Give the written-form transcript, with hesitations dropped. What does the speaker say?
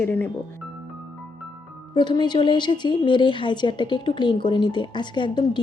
সেরে নেব। প্রথমেই চলে এসেছি মেয়ের এই হাই চেয়ারটাকে একটু ক্লিন করে নিতে। আজকে একদম।